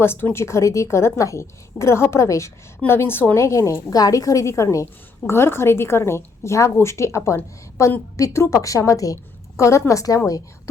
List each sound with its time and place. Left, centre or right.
0.0 s a woman's voice: left
2.8 s a woman's voice: left
3.3 s a woman's voice: left
9.6 s a woman's voice: left